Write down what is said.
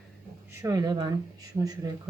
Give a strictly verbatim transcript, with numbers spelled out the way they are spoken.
Şöyle ben şunu şuraya koyayım.